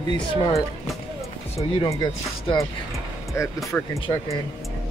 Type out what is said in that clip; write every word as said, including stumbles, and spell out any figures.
Be smart so you don't get stuck at the freaking check-in.